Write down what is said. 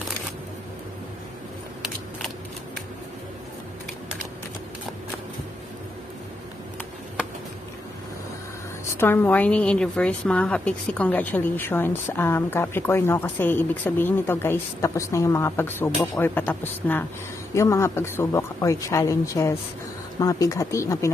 Storm warning in reverse, mga kapixie, congratulations, Capricorn, no? Kasi ibig sabihin nito, guys, tapos na yung mga pagsubok or patapos na yung mga pagsubok or challenges, mga pighati na